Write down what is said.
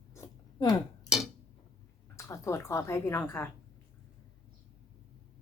ขอโทษขออภัยพี่น้องค่ะ